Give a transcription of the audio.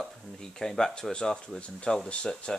And he came back to us afterwards and told us that.